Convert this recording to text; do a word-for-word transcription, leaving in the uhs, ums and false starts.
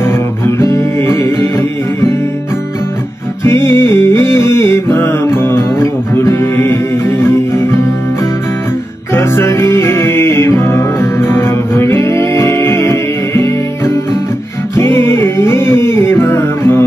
भुले, केमा म भुले, कसरी म भुले, केमा।